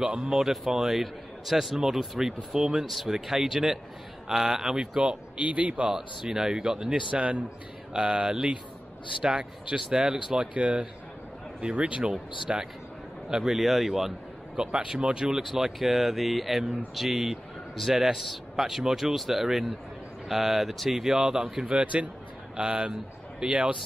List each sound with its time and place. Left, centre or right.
0.0 s a man's voice: centre
5.4 s speech: right
5.9 s a man's voice: centre
21.7 s speech: right